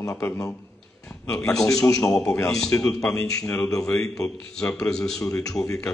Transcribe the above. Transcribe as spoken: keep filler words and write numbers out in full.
Na pewno No, Instytut, taką słuszną opowiastką. Instytut Pamięci Narodowej pod za prezesury człowieka,